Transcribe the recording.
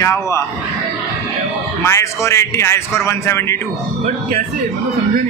क्या हुआ? My score 80, high score 172। But कैसे, मतलब समझा।